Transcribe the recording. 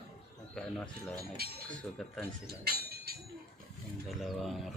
Nagkaano sila, nagsugatan sila. Yung dalawang.